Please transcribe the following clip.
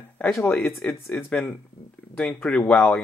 Actually, it's been doing pretty well.